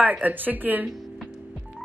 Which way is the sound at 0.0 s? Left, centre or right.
Right.